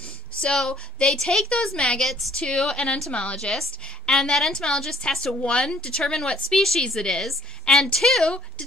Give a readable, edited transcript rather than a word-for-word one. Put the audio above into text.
So they take those maggots to an entomologist, and that entomologist has to, one, determine what species it is, and two,